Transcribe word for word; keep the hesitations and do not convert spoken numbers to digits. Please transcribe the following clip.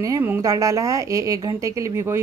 मूंग दाल डाला है, ये एक घंटे के लिए भिगोई।